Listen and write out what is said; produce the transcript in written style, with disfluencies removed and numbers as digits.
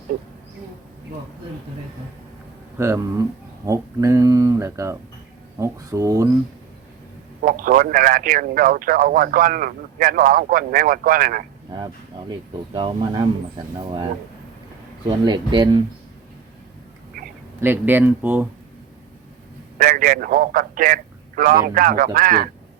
บอกเพิ่มตัวใดก่อน เพิ่ม61แล้วก็60 60นั่นแหละที่เอางวดก้อนยันออกของก้นในงวดก้อนน่ะนะ ครับ เอาเลขตัวเก่ามานำมาสั่นนะว่า ส่วนเลขเด่น เลขเด่นปู เลขเด่น6กับ7รอง9กับ5